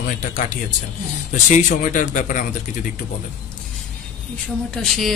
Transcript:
সময়টা কাটিয়েছেন, তো সেই সময়টার ব্যাপারে আমাদেরকে যদি একটু বলেন। এই সময়টা সে